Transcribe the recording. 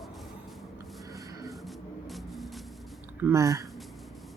มา